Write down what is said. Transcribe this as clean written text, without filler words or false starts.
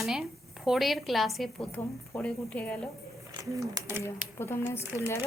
মানে ফোরের ক্লাসে প্রথম, ফোরে উঠে গেল। প্রথম দিন স্কুল যাবে।